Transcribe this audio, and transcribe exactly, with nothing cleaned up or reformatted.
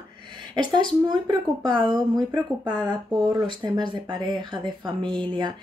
Estás muy preocupado, muy preocupada por los temas de pareja, de familia.